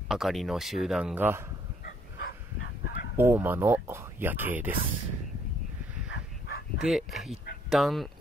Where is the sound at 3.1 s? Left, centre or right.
Centre.